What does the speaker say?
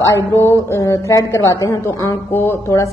Eyebrow thread करवाते हैं तो आंख को थोड़ा।